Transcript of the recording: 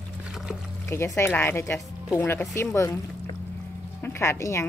ก็อย่าใส่หลายเลยจ้ะ ปรุงแล้วก็ซิมเบิ่ง มันขาดอีหยัง